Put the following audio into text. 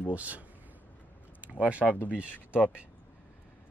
Bolso. Olha a chave do bicho, que top.